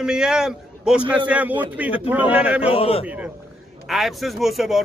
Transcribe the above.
Ham boshqasi ham o'tmaydi, puli bilan ham yo'q bo'lmaydi. Aybsiz bo'lsa bor.